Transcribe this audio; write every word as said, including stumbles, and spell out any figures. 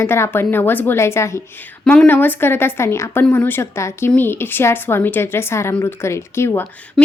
नंतर आपण नवस बोलायचं आहे. मग नवस करत असताना आपण म्हणू शकता की मी एकशे आठ स्वामी चरित्र सारामृत करेल किंवा मी.